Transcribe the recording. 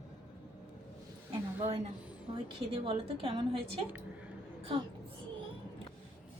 এ না বাবাই, না বাবাই, খেয়ে দিয়ে বলো তো কেমন হয়েছে, খাও।